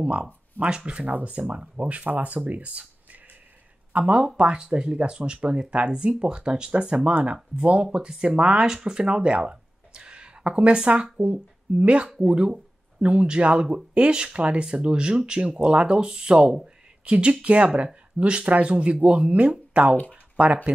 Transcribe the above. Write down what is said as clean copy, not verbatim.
Mal, mais para o final da semana. Vamos falar sobre isso. A maior parte das ligações planetárias importantes da semana vão acontecer mais para o final dela. A começar com Mercúrio num diálogo esclarecedor juntinho, colado ao Sol, que de quebra nos traz um vigor mental para